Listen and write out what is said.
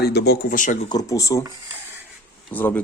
Do boku waszego korpusu. Zrobię.